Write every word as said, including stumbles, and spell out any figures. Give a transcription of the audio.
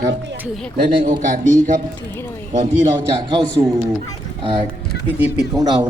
ครับ และในโอกาสนี้ครับ ก่อนที่เราจะเข้าสู่ อ่าพิธีปิดของเรา